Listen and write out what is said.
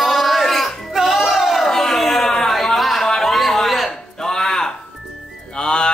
Rồi.